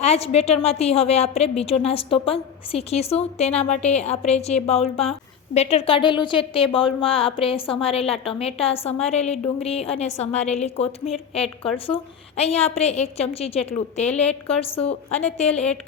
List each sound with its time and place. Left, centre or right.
0.0 s a woman's voice: left
12.4 s a woman's voice: left